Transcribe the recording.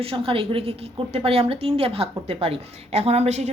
সংখ্যার এগুলিকে কি করতে পারি আমরা? 3 দিয়ে ভাগ করতে পারি। এখন আমরা সেই